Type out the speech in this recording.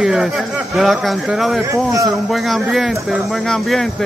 De la cantera de Ponce, un buen ambiente, un buen ambiente.